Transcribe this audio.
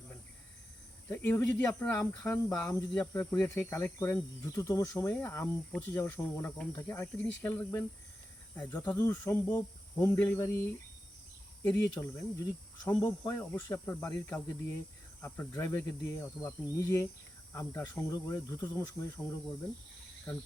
তো এইভাবে যদি আপনারা আম খান বা আম যদি আপনারা কুরিয়ার থেকে কালেক্ট করেন, দ্রুততম সময়ে আম পচে যাওয়ার সম্ভাবনা কম থাকে। আরেকটা জিনিস খেয়াল রাখবেন, যতদূর সম্ভব হোম ডেলিভারি এড়িয়ে চলবেন। যদি সম্ভব হয় অবশ্যই আপনার বাড়ির কাউকে দিয়ে, আপনার ড্রাইভারকে দিয়ে, অথবা আপনি নিজে আমটা সংগ্রহ করে দ্রুততম সময়ে সংগ্রহ করবেন, কারণ।